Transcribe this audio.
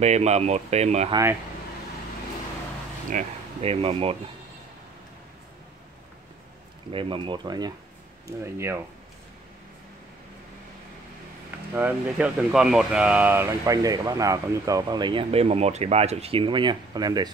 BM1, BM2. Đây, BM1, BM1 thôi nha, rất là nhiều. Rồi, em giới thiệu từng con một loanh quanh để các bác nào có nhu cầu bác lấy nhé. BM1 thì 3,9 triệu các bác nhé. Còn em để.